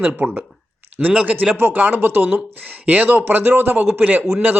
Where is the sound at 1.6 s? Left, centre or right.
Right.